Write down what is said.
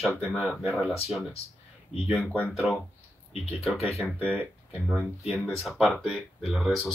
Al tema de relaciones. Y yo encuentro, y que creo que hay gente que no entiende esa parte de las redes sociales.